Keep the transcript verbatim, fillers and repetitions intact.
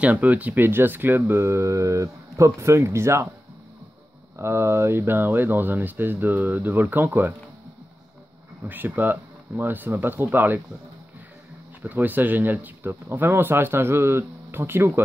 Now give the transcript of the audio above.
Un peu typé jazz club, euh, pop funk bizarre. Euh, et ben ouais, dans un espèce de, de volcan quoi. Donc je sais pas, moi ça m'a pas trop parlé quoi. J'ai pas trouvé ça génial tip top. Enfin bon, ça reste un jeu tranquillou quoi.